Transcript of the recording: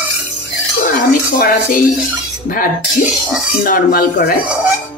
তো আমি কড়াতেই ভাজছি, নর্মাল কড়াই।